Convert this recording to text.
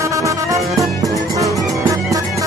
(no speech)